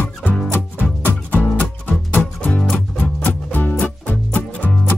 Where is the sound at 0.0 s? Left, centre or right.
Left.